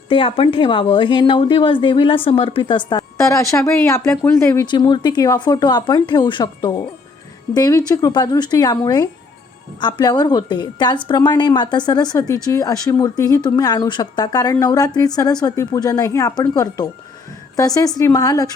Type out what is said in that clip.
ते आपण ठेवावं. हे 9 दिवस देवीला समर्पित असतात. तर अशा वेळी आपल्या कुलदेवीची मूर्ती किंवा फोटो आपण ठेवू शकतो. देवीची कृपादृष्टी यामुळे आपल्यावर होते. त्याचप्रमाणे माता सरस्वतीची अशी मूर्तीही तुम्ही आणू शकता, कारण नवरात्रीत सरस्वती पूजनही आपण करतो. तसेच श्री महालक्ष्मी.